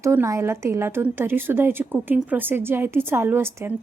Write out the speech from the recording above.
ना याला तेलातून, तरीसुद्धा याची कुकिंग प्रोसेस जी आहे ती चालू असते. आणि